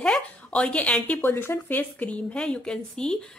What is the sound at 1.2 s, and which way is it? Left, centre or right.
Speech, left.